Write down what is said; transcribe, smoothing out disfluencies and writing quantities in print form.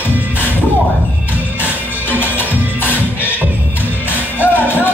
Come on.